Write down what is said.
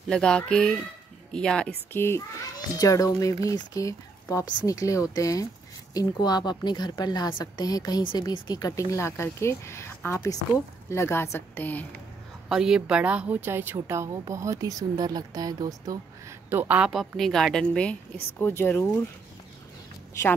लगा के या इसकी जड़ों में भी इसके पॉप्स निकले होते हैं, इनको आप अपने घर पर ला सकते हैं। कहीं से भी इसकी कटिंग ला करके आप इसको लगा सकते हैं। और ये बड़ा हो चाहे छोटा हो, बहुत ही सुंदर लगता है दोस्तों। तो आप अपने गार्डन में इसको ज़रूर शामिल।